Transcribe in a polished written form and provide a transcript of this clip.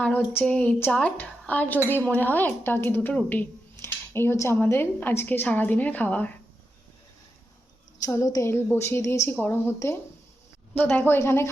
আর হচ্ছে এই চাট, আর যদি মনে হয় একটা কি দুটো রুটি। এই হচ্ছে আমাদের আজকে সারাদিনের খাবার। চলো তেল বসিয়ে দিয়েছি গরম হতে। তো দেখো এখানে।